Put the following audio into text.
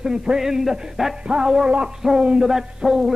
Friend, that power locks on to that soul.